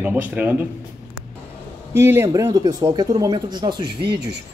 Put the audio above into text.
Não mostrando. E lembrando, pessoal, que a todo momento dos nossos vídeos,